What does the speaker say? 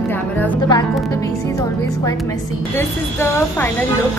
Camera. The back of the PC is always quite messy. This is the final look.